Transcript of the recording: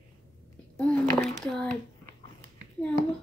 Oh my god. Now look.